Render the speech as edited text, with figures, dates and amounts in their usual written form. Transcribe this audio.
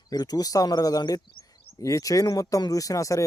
మీరు చూస్తూ ఉన్నారు కదండి, ఈ చేను మొత్తం చూసినా సరే.